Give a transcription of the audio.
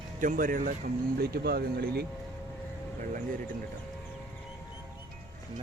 അറ്റം വരെയുള്ള കംപ്ലീറ്റ് ഭാഗങ്ങളിൽ വെള്ളം കയറിയിട്ടുണ്ട് കേട്ടോ.